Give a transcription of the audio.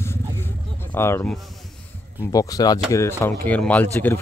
আর বক্সের আজকের সাউন্ড কিংয়ের মাল চেকের।